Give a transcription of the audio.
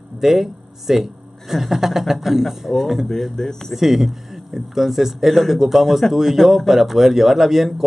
D, C. O, B, D, C. Sí, entonces es lo que ocupamos tú y yo para poder llevarla bien.